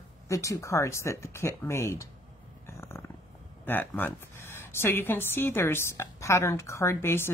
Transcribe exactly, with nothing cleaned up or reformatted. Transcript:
The two cards that the kit made um, that month. So you can see there's patterned card bases.